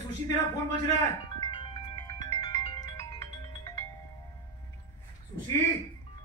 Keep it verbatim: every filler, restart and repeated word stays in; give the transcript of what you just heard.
Sushi, तेरा phone बज रहा है। सुशी।